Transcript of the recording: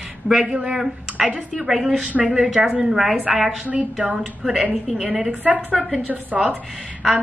Regular, I just eat regular schmegler jasmine rice. I actually don't put anything in it except for a pinch of salt.